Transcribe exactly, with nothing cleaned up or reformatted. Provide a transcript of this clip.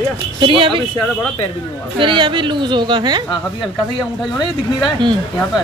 और अब फिर ये अभी इससे ज़्यादा बड़ा पैर भी नहीं होगा। हाँ। फिर ये अभी लूज होगा है। हाँ अभी हल्का सा ये अंगूठा जो है ना ये दिख नहीं रहा है हम्म। यहाँ पे।